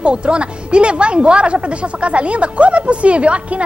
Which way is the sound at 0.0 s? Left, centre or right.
Right.